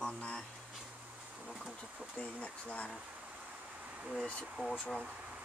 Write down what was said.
On there, and I'll come to put the next layer of raised water on.